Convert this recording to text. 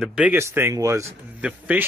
The biggest thing was the fish.